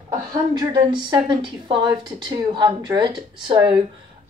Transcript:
175 to 200, so